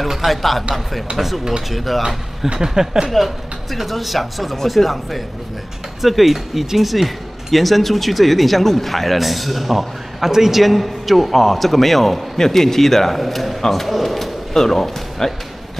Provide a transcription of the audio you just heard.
如果太大很浪费嘛。但是我觉得啊，这个都是享受，怎么会是浪费？对不对？这个已经是延伸出去，这有点像露台了呢。是哦，啊，这一间就哦，这个没有电梯的啦。哦，二楼来。